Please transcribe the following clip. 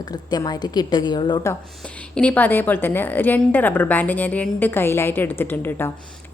കൃത്യമായിട്ട് കിട്ടുകയുള്ളൂ കേട്ടോ. ഇനിയിപ്പോൾ അതേപോലെ തന്നെ രണ്ട് റബ്ബർ ബാൻഡ് ഞാൻ രണ്ട് കയ്യിലായിട്ട് എടുത്തിട്ടുണ്ട് കേട്ടോ.